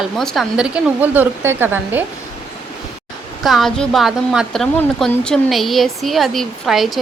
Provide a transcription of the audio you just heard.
Almost అందరికీ నువ్వులు దొరుకుతాయి కదండి. కాజు బాదం మాత్రము కొంచెం నెయ్యి వేసి అది ఫ్రై.